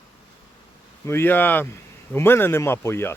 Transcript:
Ну, у мене нема пояснень.